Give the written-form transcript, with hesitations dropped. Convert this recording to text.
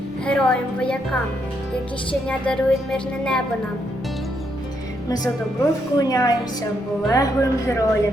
Героям воякам, які щодня дарують мирне небо нам. Ми за добро вклоняємося полеглим героям.